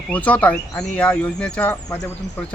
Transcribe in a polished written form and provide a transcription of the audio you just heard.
पोहोचवत आहेत आणि या योजनेच्या माध्यमातून प्रचार.